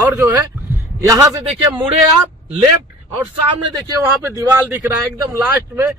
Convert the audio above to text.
और जो है यहाँ से देखिए मुड़े आप लेफ्ट और सामने देखिए वहां पे दीवार दिख रहा है एकदम लास्ट में।